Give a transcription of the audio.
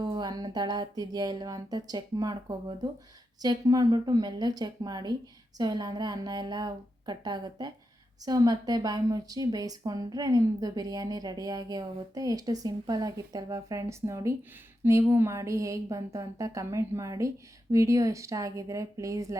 ಅನ್ನ ದಳ ಹತ್ತಿದೆಯಾ ಇಲ್ವಾ ಅಂತ ಚೆಕ್ ಮಾಡ್ಕೋಬೋದು. ಚೆಕ್ ಮಾಡಿಬಿಟ್ಟು ಮೆಲ್ಲಗೆ ಚೆಕ್ ಮಾಡಿ. ಸೊ ಇಲ್ಲಾಂದರೆ ಅನ್ನ ಎಲ್ಲ ಕಟ್ಟಾಗುತ್ತೆ. ಸೊ ಮತ್ತೆ ಬಾಯಿ ಮುಚ್ಚಿ ಬೇಯಿಸ್ಕೊಂಡ್ರೆ ನಿಮ್ಮದು ಬಿರಿಯಾನಿ ರೆಡಿಯಾಗೇ ಹೋಗುತ್ತೆ. ಎಷ್ಟು ಸಿಂಪಲಾಗಿತ್ತಲ್ವ ಫ್ರೆಂಡ್ಸ್ ನೋಡಿ. ನೀವು ಮಾಡಿ ಹೇಗೆ ಬಂತು ಅಂತ ಕಮೆಂಟ್ ಮಾಡಿ. ವಿಡಿಯೋ ಇಷ್ಟ ಆಗಿದರೆ ಪ್ಲೀಸ್.